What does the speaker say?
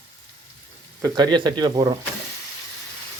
இப்போ கறியை சட்டியில் போடுறோம்.